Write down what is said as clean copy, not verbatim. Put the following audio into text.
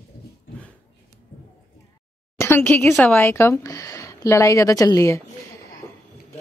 टंकी की सफाई कम, लड़ाई ज़्यादा चल रही है।